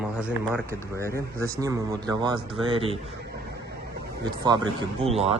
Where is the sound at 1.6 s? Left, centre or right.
Centre.